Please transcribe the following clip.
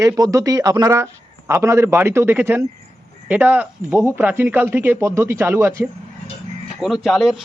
এই পদ্ধতি আপনারা আপনাদের বাড়িতেও দেখেছেন, এটা বহু প্রাচীনকাল থেকে এই পদ্ধতি চালু আছে। কোনো চালের।